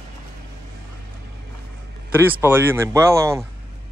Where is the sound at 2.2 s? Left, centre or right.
Centre.